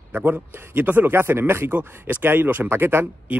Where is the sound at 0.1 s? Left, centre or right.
Right.